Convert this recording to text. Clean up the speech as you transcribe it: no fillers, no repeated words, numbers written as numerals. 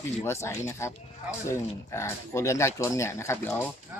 ที่อยู่อาศัยนะครับ ซึ่งครัวเรือนยากจนเนี่ยนะครับเดี๋ยว